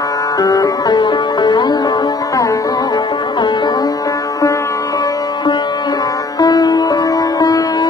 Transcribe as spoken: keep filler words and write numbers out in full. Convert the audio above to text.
(no speech)